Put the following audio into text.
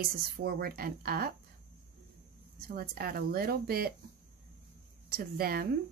Faces forward and up. So let's add a little bit to them.